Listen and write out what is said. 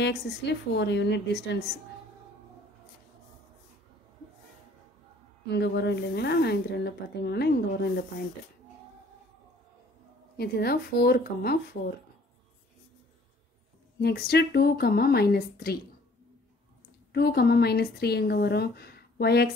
ஆக்சிஸ்லேயே 4 unit distance இங்கே வரும் இல்லைங்களா? இந்த ரெண்டு பார்த்தீங்கன்னா இங்கே வரும் இந்த பாயிண்ட்டு. இதுதான் 4, 4. Next 2, -3. 2, -3 எங்கே வரும்? ஒய்.